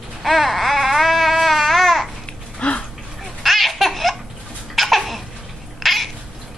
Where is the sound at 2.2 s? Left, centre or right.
Left.